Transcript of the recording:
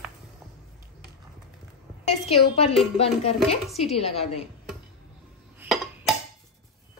इसके ऊपर लिड बंद करके सीटी लगा दें।